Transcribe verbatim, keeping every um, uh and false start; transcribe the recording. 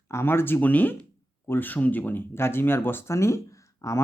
আমার জীবনী, কুলসুম জীবনী, গাজী মিয়ার বস্তানি, আমার।